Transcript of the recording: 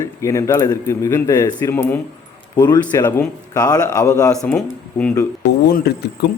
ஏனென்றால் இதற்கு மிகுந்த சிரமமும் பொருள் செலவும் கால அவகாசமும் உண்டு. ஒவ்வொன்றிற்கும்.